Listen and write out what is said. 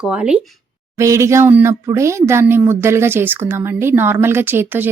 వేడిగా ఉన్నప్పుడే దాన్ని ముద్దలుగా చేసుకుందామండి. నార్మల్గా చేత్తో.